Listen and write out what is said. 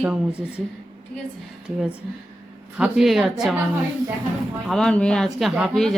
সব মুছেছি। ঠিক আছে, ঠিক আছে। হাঁপিয়ে যাচ্ছে আমার মেয়ে, আমার মেয়ে আজকে হাঁপিয়ে।